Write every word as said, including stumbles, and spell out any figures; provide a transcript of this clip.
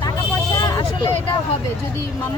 টাকা পয়সা আসলে এটা হবে যদি মানুষ।